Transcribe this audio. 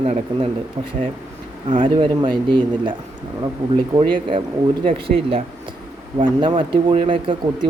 നടക്കുന്നുണ്ട്. പക്ഷേ ആരും ആരും മൈൻഡ് ചെയ്യുന്നില്ല. നമ്മുടെ പുള്ളിക്കോഴിയൊക്കെ ഒരു രക്ഷയില്ല. വന്ന മറ്റു കോഴികളെയൊക്കെ കൊത്തി.